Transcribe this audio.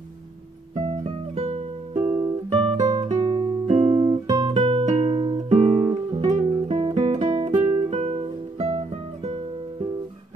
(no speech)